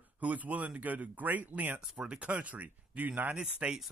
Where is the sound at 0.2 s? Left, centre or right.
Right.